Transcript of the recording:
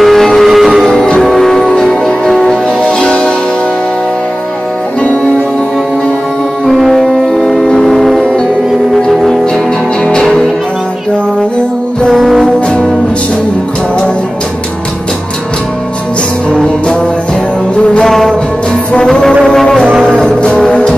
My darling, don't you cry. Just hold my hand a while before I die.